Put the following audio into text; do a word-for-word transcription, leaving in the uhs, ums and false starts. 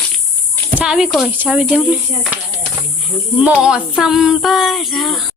চাবি কই? চাবি দিও। মৌসম।